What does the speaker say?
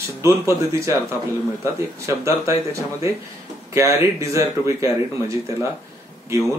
दोन पद्धतीचे अर्थ आपल्याला मिळतात. एक शब्दार्थ आहे, त्याच्यामध्ये carried, desire to be carried, म्हणजे त्याला घेऊन.